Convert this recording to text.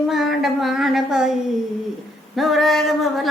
मांड मांड बाई नवरा ग.